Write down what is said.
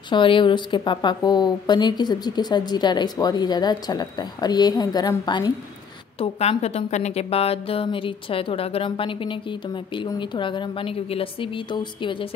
शौर्य और उसके पापा को पनीर की सब्ज़ी के साथ जीरा राइस बहुत ही ज़्यादा अच्छा लगता है। और ये है गर्म पानी। तो काम ख़त्म करने के बाद मेरी इच्छा है थोड़ा गर्म पानी पीने की, तो मैं पी लूँगी थोड़ा गर्म पानी, क्योंकि लस्सी भी तो उसकी वजह से।